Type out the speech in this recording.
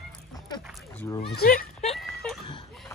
0 over 10.